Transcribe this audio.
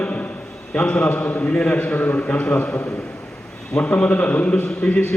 Cancer ఆసుపత్రి, linear accident cancer ఆసుపత్రి మొట్టమొదట 2 పీజీ.